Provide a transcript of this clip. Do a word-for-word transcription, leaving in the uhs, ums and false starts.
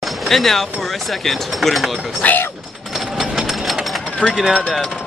And now for a second wooden roller coaster. I'm freaking out, Dad.